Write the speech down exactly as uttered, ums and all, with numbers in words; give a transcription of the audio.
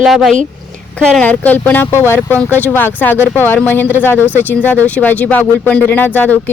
Khairnar, Kalpana Pawar, Pankaj Wagh, Sagar Pawar, Mahendra Jadhav, Sachin Jadhav, Shivaji Bagul, Pandharinath Jadhav.